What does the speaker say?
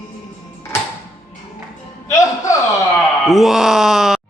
우와.